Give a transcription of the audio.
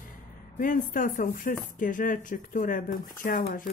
Więc to są wszystkie rzeczy, które bym chciała,